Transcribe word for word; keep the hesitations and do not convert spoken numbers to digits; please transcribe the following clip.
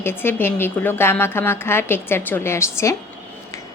গেছে, ভেন্ডিগুলো গা মাখা মাখা টেক্সচার চলে আসছে।